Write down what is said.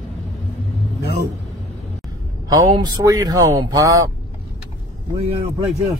No. Home sweet home, Pop. We ain't got no place else.